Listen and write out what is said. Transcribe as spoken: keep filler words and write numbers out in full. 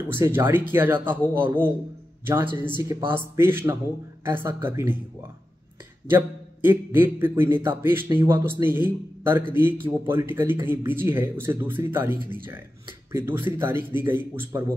उसे जारी किया जाता हो और वो जांच एजेंसी के पास पेश न हो, ऐसा कभी नहीं हुआ। जब एक डेट पे कोई नेता पेश नहीं हुआ तो उसने यही तर्क दिए कि वो पॉलिटिकली कहीं बिजी है, उसे दूसरी तारीख दी जाए। फिर दूसरी तारीख दी गई, उस पर वो।